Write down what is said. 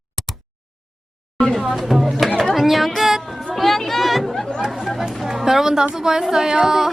안녕, 끝! 공연 끝! 여러분 다 수고했어요.